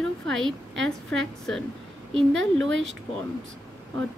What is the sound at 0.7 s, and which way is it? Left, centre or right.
Speech, right.